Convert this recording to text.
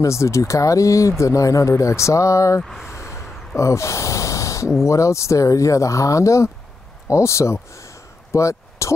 As the Ducati, the 900XR, what else there? Yeah, the Honda also. But